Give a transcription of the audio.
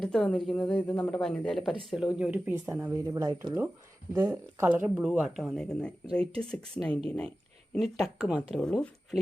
അടുത്ത് വന്നിരിക്കുന്നത് ഇത് നമ്മുടെ വനിതയിലെ പരസ്യമുള്ള ഇനി ഒരു പീസാണ് അവൈലബിൾ ആയിട്ടുള്ളൂ. ഇത് കളറ് ബ്ലൂ ആട്ടോ വന്നേക്കുന്നത്. റേറ്റ് 699. ഇനി ടക്ക് മാത്രമേ ഉള്ളൂ.